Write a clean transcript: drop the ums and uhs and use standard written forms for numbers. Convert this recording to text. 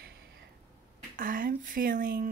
I'm feeling